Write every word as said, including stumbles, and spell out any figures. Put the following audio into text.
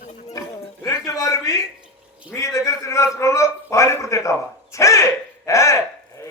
రెడ్డి వారివి మీ దగ్గర శ్రీనివాసపురంలో పానీపూరి తింటావా? ఛీ! ఏ.